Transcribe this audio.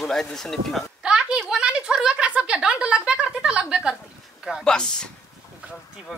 आइ दिन से नहीं पीबू। काकी ओना नहीं छोड़ू एकरा सबके, दंड लगबे करती त लगबे करती। बस गलती।